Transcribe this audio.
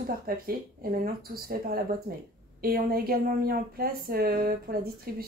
Par papier et maintenant tout se fait par la boîte mail. Et on a également mis en place pour la distribution